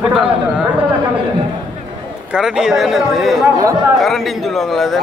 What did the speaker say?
கரடி தானே இது? கரண்டின்னு சொல்லுவாங்களா?